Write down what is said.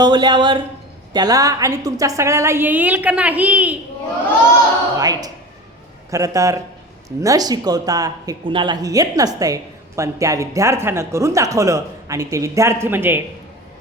शिकवल्यावर त्याला आणि तुमच्या सगळ्याला येईल का नाही? राईट. खरं तर न शिकवता हे कुणालाही येत नसतंय, पण त्या विद्यार्थ्यानं करून दाखवलं आणि ते विद्यार्थी म्हणजे.